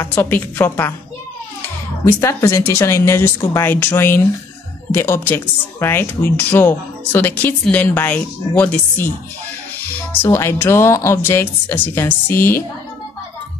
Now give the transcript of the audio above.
Topic proper. We start presentation in nursery school by drawing the objects, right? We draw. So the kids learn by what they see. So I draw objects, as you can see.